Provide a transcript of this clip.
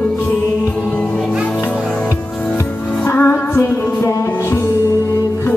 King. I think that you could.